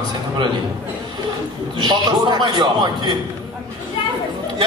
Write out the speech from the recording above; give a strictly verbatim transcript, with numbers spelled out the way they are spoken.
Senta por ali. Falta só mais um aqui.